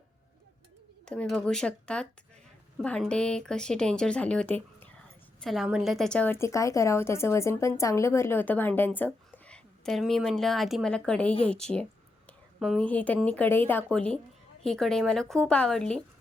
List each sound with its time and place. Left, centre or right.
1.0 s a woman's voice: centre